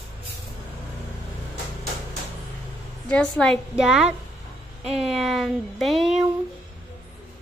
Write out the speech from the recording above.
Just like that. And bam.